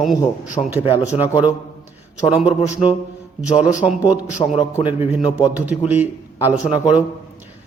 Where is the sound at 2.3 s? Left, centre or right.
Centre.